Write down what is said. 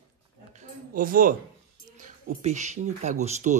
Ô, vô, o peixinho tá gostoso?